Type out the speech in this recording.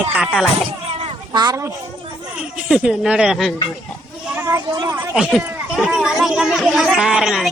ಕಾಟಲ್ಲ ನೋಡು.